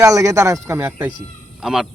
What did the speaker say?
লাগে তার আজকে আমি আটকাইছি। আমার।